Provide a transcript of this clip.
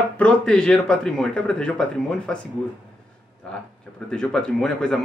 Proteger o patrimônio. Quer proteger o patrimônio? Faz seguro. Tá? Quer proteger o patrimônio, a coisa